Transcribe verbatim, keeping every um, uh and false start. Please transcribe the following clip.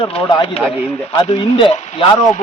Road ಆಗಿದೆ. ಹಿಂದೆ. ಅದು ಹಿಂದೆ ಯಾರೋ ಒಬ್ಬ.